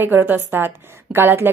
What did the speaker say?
करत असतात. गालातल्या.